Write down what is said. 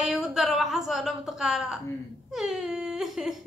Igu daro waxaas oo dhan mataqaanaa.